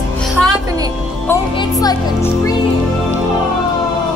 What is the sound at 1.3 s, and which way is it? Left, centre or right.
Speech, centre.